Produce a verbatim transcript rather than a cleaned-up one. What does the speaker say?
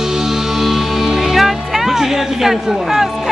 We got Put your hands together for him.